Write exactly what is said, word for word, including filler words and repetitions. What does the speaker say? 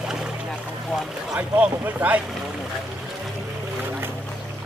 ណាកងគន់ បាយផងកុំភ្លេចតែ។